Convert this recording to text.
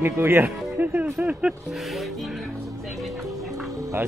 Ni Kuya. Ah,